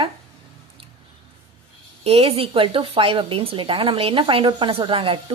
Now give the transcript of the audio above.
A is equal to 5 அப்படின்னு சொல்லிட்டாங்க. நம்மள என்ன ஃபைண்ட் அவுட் பண்ண சொல்றாங்க?